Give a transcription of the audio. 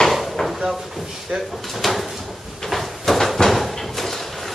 Up. Okay.